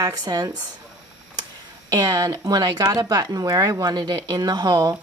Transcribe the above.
Accentz, and when I got a button where I wanted it in the hole,